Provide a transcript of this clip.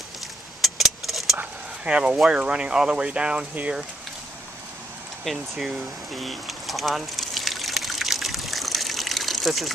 I have a wire running all the way down here into the pond. This is